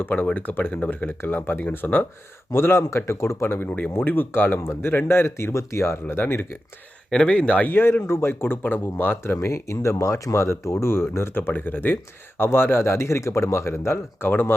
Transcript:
கொடுப்பனவு எடுக்கப்படுகின்றவர்களுக்கெல்லாம் பார்த்தீங்கன்னு சொன்னால் முதலாம் கட்ட கொடுப்பனவினுடைய முடிவு காலம் வந்து 2026 தான் இருக்குது. எனவே இந்த 5000 ரூபாய் கொடுப்பனவு மாத்திரமே இந்த மார்ச் மாதத்தோடு நிறுத்தப்படுகிறது. அவ்வாறு அது அதிகரிக்கப்படுமாக இருந்தால் கவனமாக.